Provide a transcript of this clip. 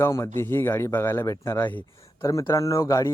मध्ये ही गाडी बघायला भेटणार आहे. तर मित्रांनो, गाडी.